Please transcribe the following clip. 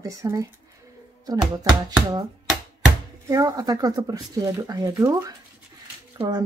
Aby se mi to neotáčelo. Jo, a takhle to prostě jedu a jedu kolem.